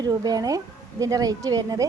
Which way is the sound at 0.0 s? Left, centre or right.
Right.